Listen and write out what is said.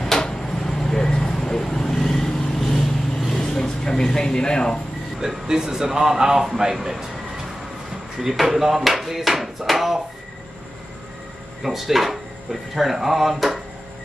These things come in handy now. This is an on-off magnet. So you put it on like this and it's off, it don't stick. But if you turn it on,